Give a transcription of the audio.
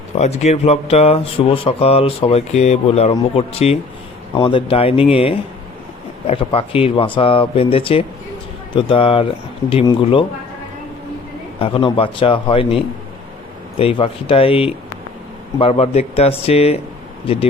তো আজকের ভ্লগটা শুভ সকাল সবাইকে বলে আরম্ভ করছি। আমাদের ডাইনিংয়ে একটা পাখির বাসা বেঁধেছে, তো তার ডিমগুলো এখনও বাচ্চা হয়নি। তো এই পাখিটাই বারবার দেখতে আসছে যে।